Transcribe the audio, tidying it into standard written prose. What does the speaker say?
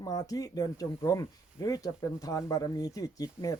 มาธิเดินจงกรม หรือจะเป็นทานบารมีที่จิตเมต